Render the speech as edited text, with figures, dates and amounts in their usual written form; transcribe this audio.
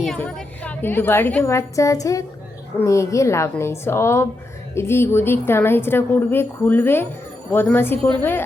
যাই। কিন্তু বাড়িতে বাচ্চা আছে, নিয়ে গিয়ে লাভ নেই, সব এদিক ওদিক টানা হিচড়া করবে, খুলবে, বদমাশি করবে।